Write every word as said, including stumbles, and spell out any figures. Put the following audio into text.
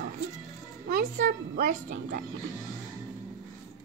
Where's the restroom right here?